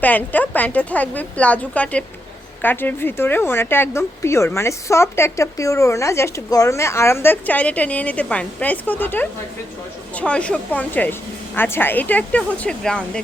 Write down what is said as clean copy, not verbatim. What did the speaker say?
প্যান্টটা থাকবে প্লাজো কাটের ভিতরে, ওনাটা একদম পিওর, মানে সফট একটা পিওর ওড়না, জাস্ট গরমে আরামদায়ক, চাইলে এটা নিয়ে নিতে পারেন। প্রাইস কত এটার? 650। আচ্ছা, এটা একটা হচ্ছে গ্রাউন্ড।